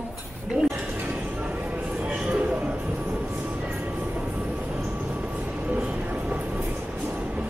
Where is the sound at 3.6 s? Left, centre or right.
Right.